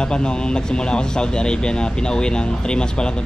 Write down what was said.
Nung nagsimula ako sa Saudi Arabia na pinauwi ng 3 months pa lang.